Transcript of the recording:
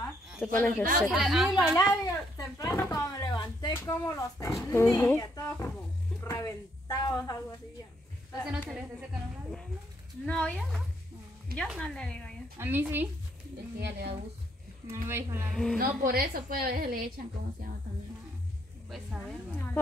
Se pone reseco. A mí los labios temprano cuando me levanté, como los tenía, todos como reventados, algo así bien. ¿Entonces no se les resecan los labios? No, yo no. Yo no le digo yo. A mí sí. Es que ya le da gusto. No me dijo la No, por eso pues a veces le echan, ¿cómo se llama también? Pues a ver.